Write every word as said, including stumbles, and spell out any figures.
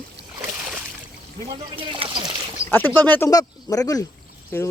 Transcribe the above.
Atin pa metong bap, maragul.